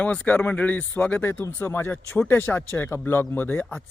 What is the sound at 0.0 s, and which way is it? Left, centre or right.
Speech, centre.